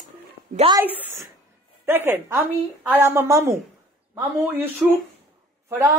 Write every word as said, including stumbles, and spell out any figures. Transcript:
Guys দেখেন, আমি আর আমার মামু মামু ইউসুফ।